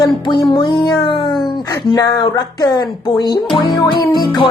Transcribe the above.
นปุยมุยอ่ะ น่ารักเกินปุยมุยอุ้ยนี่คน